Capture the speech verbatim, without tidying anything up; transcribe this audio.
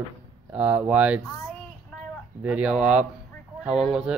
Uh, Wyatt's video up. How long was it?